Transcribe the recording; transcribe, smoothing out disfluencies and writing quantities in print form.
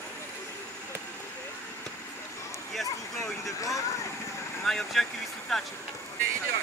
He has to go in the goal. My objective is to touch it.